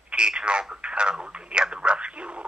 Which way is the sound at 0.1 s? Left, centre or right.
Right.